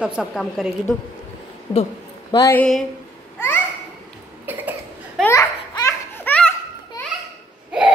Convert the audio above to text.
तब सब काम करेगी। दो दो, बाय।